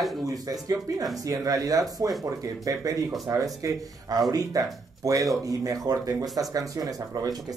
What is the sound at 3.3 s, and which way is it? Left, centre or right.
Speech, right.